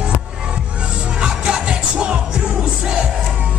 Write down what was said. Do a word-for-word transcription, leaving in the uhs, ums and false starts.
I got that Trump music.